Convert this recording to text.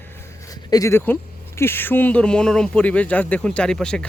এই যে দেখুন কি সুন্দর মনোরম পরিবেশ, জাস্ট দেখুন চারিপাশে।